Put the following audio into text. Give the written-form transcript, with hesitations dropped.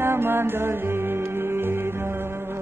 Mandolino.